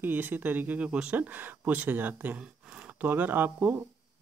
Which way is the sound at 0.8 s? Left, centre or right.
Centre.